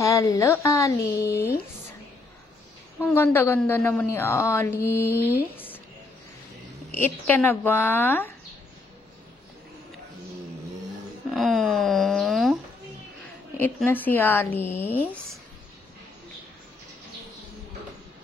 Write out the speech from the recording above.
Hello, Alice. Ang ganda-ganda naman ni Alice. Eat ka na ba? Oh. Eat na si Alice.